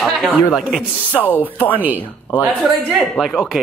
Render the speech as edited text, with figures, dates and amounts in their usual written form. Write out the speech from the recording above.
You were like, it's so funny. Like, that's what I did. Like, okay.